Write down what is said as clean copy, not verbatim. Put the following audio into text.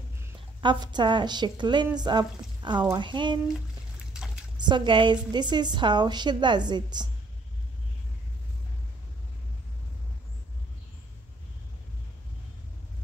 After she cleans up our hen. So guys, this is how she does it.